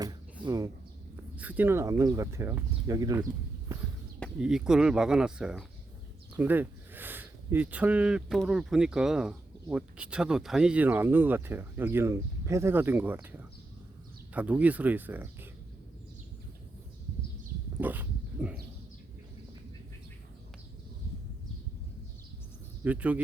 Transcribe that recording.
쓰지는 않는 것 같아요. 여기를 이 입구를 막아놨어요. 근데 이 철도를 보니까 뭐 기차도 다니지는 않는 것 같아요. 여기는 폐쇄가 된 것 같아요. 다 녹이 슬어 있어요. 이렇게. 이쪽이.